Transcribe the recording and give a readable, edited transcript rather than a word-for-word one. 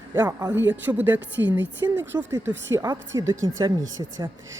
А якщо буде акційний цінник жовтий, то всі акції до кінця місяця.